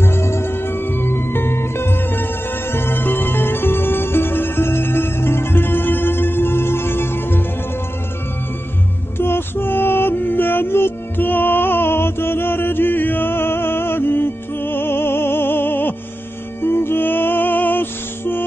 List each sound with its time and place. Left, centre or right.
0.0 s music: left
9.2 s music: left